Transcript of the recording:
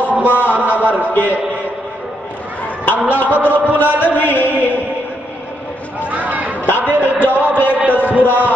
রহমান আবার কে? আল্লাহ পাক রব্বুল আলামিন তাদের জবাবে একটা সূরা।